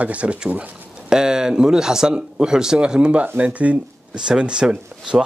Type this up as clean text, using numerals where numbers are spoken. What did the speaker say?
Xagga sare jooga. Mawlid Xasan wuxuu remember 1977 soo.